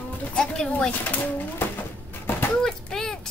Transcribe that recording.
Let's give away. Ooh, it's bent.